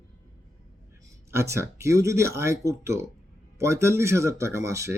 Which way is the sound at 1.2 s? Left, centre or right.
Centre.